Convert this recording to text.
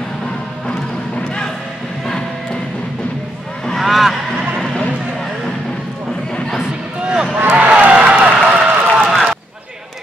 Ah. Asik itu.